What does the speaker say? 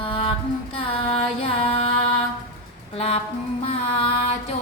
กกายา กลับมาจ